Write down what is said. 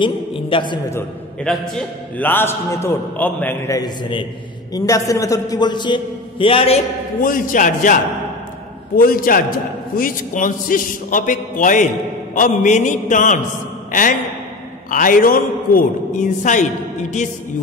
In induction method. এটা হচ্ছে last method of ম্যাগনেটাইজেশনের। Induction method কি বলছে? Here a pole charger which consist of a coil of many turns and iron core inside it is.